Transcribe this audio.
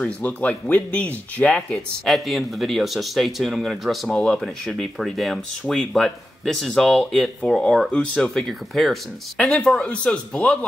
Look like with these jackets at the end of the video, so stay tuned. I'm going to dress them all up and it should be pretty damn sweet, but this is all it for our Uso figure comparisons. And then for our Usos Bloodline